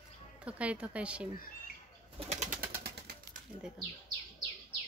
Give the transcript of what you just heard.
থোকাই থোকাই শিম, দেখুন।